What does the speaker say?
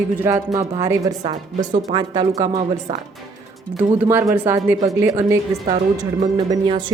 ગુજરાતમાં ભારે વરસાદ, 205 તાલુકામાં વરસાદ. ધોધમાર વરસાદને પગલે અનેક વિસ્તારો જળમગ્ન બન્યા છે.